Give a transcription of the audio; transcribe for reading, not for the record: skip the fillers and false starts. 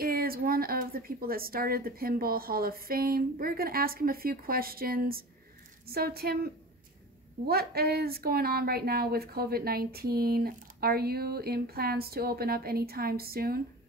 Is one of the people that started the Pinball Hall of Fame. We're going to ask him a few questions. So Tim, what is going on right now with COVID-19? Are you in plans to open up anytime soon?